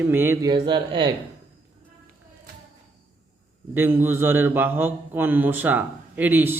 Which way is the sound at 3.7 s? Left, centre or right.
Centre.